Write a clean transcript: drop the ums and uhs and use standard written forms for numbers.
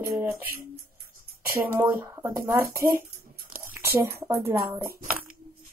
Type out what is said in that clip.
Lepszy? Czy mój od Marty, czy od Laury?